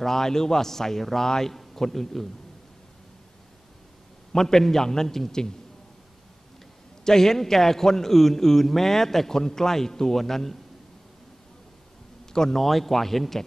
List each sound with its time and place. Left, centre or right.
0.0 s a man's voice: centre
4.3 s a man's voice: centre
7.1 s a man's voice: centre
12.3 s speech: centre